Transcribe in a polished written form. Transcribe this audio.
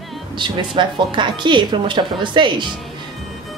Deixa eu ver se vai focar aqui pra eu mostrar pra vocês.